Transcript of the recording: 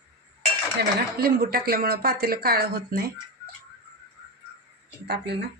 हे बघा, लिंबू टाकल्यामुळं पातेलं काळं होत नाही. आता आपल्याला.